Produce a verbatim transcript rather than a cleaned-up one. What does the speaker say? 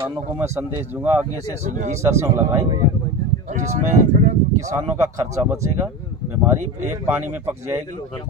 किसानों को मैं संदेश दूंगा, आगे से यही सरसों लगाएं जिसमें किसानों का खर्चा बचेगा, बीमारी एक पानी में पक जाएगी।